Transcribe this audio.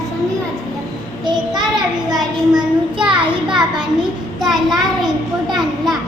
असं मी वाचलं. एका रविवारी मनूच्या आई बाबांनी त्याला रेनकोट आणला.